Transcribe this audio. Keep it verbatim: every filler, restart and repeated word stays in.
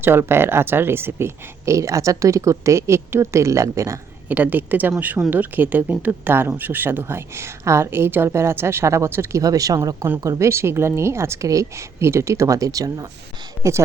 জলপাইয়ের আচার রেসিপি। এই আচার তৈরি করতে একটুও তেল লাগবে না। এটা দেখতে যেমন সুন্দর, খেতেও কিন্তু দারুণ সুস্বাদু হয়। আর এই জলপাইয়ের আচার সারা বছর কিভাবে সংরক্ষণ করবে সেগুলো নিয়ে আজকের এই ভিডিওটি তোমাদের জন্য। এছাড়া।